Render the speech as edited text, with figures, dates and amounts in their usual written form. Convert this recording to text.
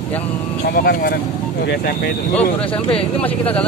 Yang Perampokan kemarin guru SMP itu. Oh, guru SMP. Ini masih kita dalami.